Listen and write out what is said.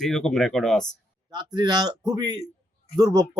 এরকম রেকর্ডও আছে। যাত্রীরা খুবই দুর্ভোগ।